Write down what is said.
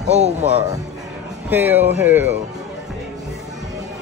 Oh my hell.